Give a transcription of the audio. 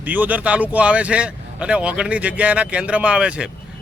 દિયોદર તાલુકો આવે છે અને ઓગણની જગ્યા એના કેન્દ્રમાં આવે છે.